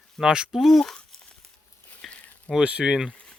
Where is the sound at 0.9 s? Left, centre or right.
Centre.